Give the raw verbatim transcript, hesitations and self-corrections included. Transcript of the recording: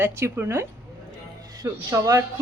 যাচ্ছি প্রণয়, সবার।